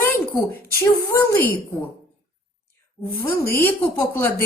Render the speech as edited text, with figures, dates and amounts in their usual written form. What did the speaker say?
Маленьку чи в велику? В велику поклади.